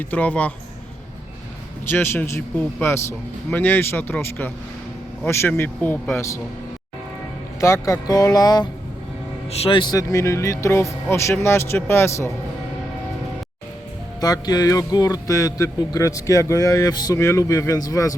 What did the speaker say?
Litrowa 10,5 peso. Mniejsza troszkę 8,5 peso. Taka cola 600 ml 18 peso. Takie jogurty typu greckiego, ja je w sumie lubię, więc wezmę.